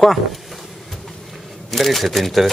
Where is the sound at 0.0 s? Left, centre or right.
Centre.